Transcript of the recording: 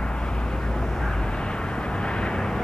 (no speech)